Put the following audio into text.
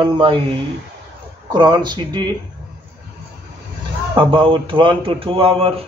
My QuranCD about 1 to 2 hours.